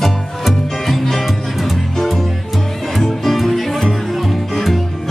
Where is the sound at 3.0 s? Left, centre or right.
Centre.